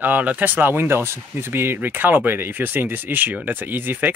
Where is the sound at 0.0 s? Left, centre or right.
Centre.